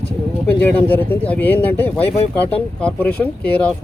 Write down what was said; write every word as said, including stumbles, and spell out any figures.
Open చేయడం జరుగుతుంది. అవి ఏంటంటే, Vaibhav cotton corporation care of.